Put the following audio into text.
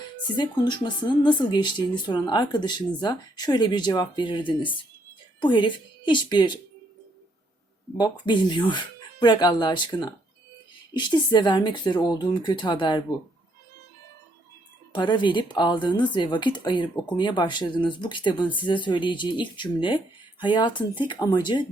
Size konuşmasının nasıl geçtiğini soran arkadaşınıza şöyle bir cevap verirdiniz. Bu herif hiçbir bok bilmiyor. Bırak Allah aşkına. İşte size vermek üzere olduğum kötü haber bu. Para verip aldığınız ve vakit ayırıp okumaya başladığınız bu kitabın size söyleyeceği ilk cümle, hayatın tek amacı.